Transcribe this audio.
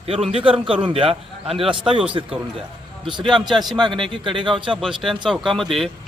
ते रुंदीकरण करून द्या आणि रस्ता व्यवस्थित करून द्या. दुसरी आमची अशी मागणी आहे की कडेगावच्या बसस्टँड चौकामध्ये.